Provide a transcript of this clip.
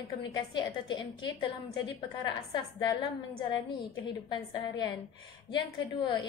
Komunikasi atau TMK telah menjadi perkara asas dalam menjalani kehidupan seharian. Yang kedua,